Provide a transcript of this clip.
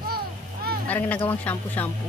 Parang ginagawang shampoo-shampoo.